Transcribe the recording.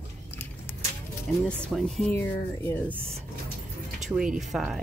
And this one here is $285.